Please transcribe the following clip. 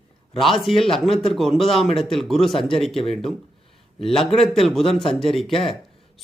ராசியில் லக்னத்திற்கு 9ஆம் இடத்தில் குரு சஞ்சரிக்க வேண்டும். லக்னத்தில் புதன் சஞ்சரிக்க.